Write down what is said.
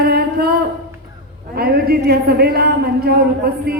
आयोजित या सभेला मंचावर उपस्थित.